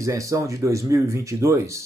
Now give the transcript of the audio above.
Isenção de 2022.